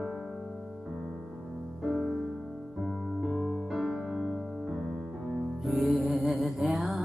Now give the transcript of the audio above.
月亮。